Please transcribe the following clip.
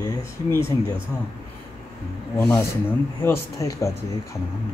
힘이 생겨서 원하시는 헤어스타일까지 가능합니다.